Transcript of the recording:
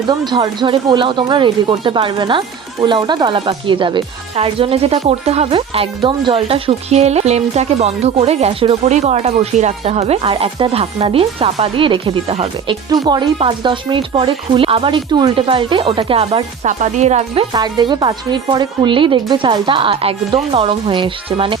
একদম ঝরঝরে পোলাও তোমরা রেডি করতে পারবে না, পোলাওটা দলা পাকিয়ে যাবে। তার জন্য যেটা করতে হবে, একদম জলটা শুকিয়ে এলে ফ্লেমটাকে বন্ধ করে গ্যাসের ওপরেই কড়াটা বসিয়ে রাখতে হবে আর একটা ঢাকনা দিয়ে চাপা দিয়ে রেখে দিতে হবে। একটু পরেই 5-10 মিনিট পরে খুলে আবার একটু উল্টে পাল্টে ওটাকে আবার চাপা দিয়ে রাখবে। তার দেখবে 5 মিনিট পরে খুললেই দেখবে চালটা একদম নরম হয়ে এসছে, মানে।